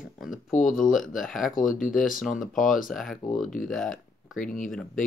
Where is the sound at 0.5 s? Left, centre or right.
Left.